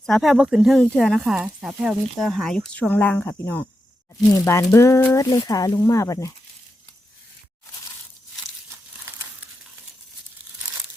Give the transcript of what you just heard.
สาวแพรวบ่ขึ้นเทิงอีกเทื่อนะคะ สาวแพรวมีแต่หาอยู่ช่วงล่างค่ะพี่น้อง นี่บานเบิดเลยค่ะ ลงมาบัดนี้